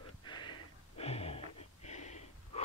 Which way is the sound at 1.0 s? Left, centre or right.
Centre.